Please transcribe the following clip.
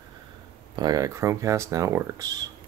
But I got a Chromecast, now it works.